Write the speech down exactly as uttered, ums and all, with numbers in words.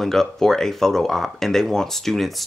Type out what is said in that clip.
Up for a photo op, and they want students.